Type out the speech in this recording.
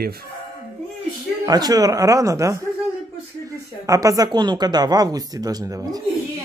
Ні, ще А что, рано, да? Сказали, после 10. А по закону когда? В августе должны давать?